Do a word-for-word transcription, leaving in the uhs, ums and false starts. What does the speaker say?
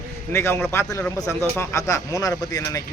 இன்னைக்கு அவங்கள பார்த்ததுல ரொம்ப சந்தோஷம். அக்கா, மூணாரை பற்றி என்ன நினைக்கிறீங்க?